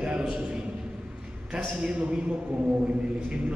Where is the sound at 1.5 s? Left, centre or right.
Right.